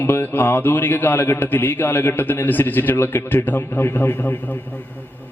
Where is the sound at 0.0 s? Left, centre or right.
Left.